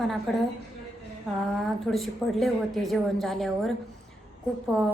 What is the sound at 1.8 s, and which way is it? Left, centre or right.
A woman's voice, centre.